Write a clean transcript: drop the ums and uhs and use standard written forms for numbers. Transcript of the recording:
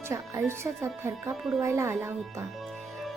आयुष्याचा थरकाप उडवायला आला होता.